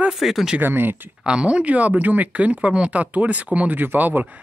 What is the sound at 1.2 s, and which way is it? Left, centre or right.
Speech, centre.